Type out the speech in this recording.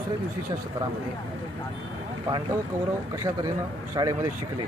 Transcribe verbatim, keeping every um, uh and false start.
दुसऱ्या दिवशीच्या सत्रामध्ये पांडव कौरव कशा तऱ्हेनं शाळेमध्ये शिकले.